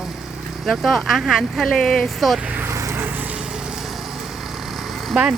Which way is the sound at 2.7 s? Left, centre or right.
Right.